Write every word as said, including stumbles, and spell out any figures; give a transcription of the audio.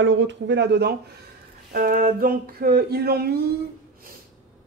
Le retrouver là-dedans. Euh, donc euh, ils l'ont mis.